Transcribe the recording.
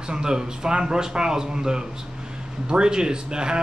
On those, find brush piles on those, bridges that